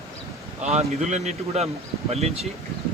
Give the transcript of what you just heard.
ఆ నిధులన్నింటి కూడా మళ్లించి.